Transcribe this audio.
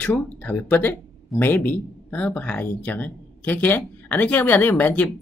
True ថាវាពិតទេ Maybe ប្រហែលអញ្ចឹងគេអានេះចឹងវាអានេះមិនមែនជា។